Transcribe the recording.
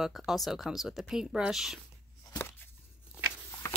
Book also comes with the paintbrush.